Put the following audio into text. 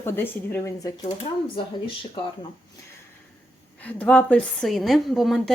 По 10 гривень за кілограм, взагалі шикарно. Два апельсини, бо